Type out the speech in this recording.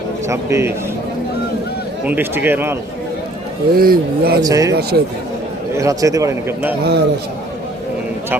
26। কোন ডিস্ট্রিক্টের মাল? এই রাজশাহী? রাজশাহীতে। রাজশাহীতে পারে নাকি আপনার? হ্যাঁ, রাজশাহী।